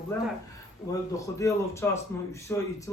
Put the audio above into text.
Проблем. Так. Доходило вчасно і все, і ціла.